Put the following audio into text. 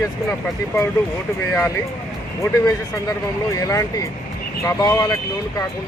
చేసుకున్న ప్రతి పౌరుడు ఓటు వేయాలి. ఓటు వేసే సందర్భంలో ఎలాంటి ప్రభావాలకు లోను కాకుండా.